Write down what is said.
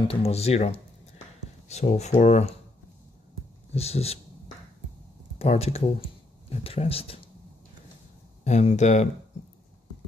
Was zero. So for this is particle at rest, and